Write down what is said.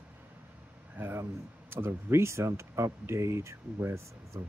The recent update with the